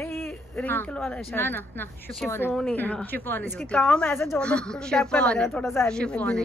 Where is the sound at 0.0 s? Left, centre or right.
Centre.